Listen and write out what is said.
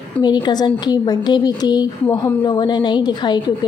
मेरी कज़न की बर्थडे भी थी, वो हम लोगों ने नहीं दिखाई क्योंकि।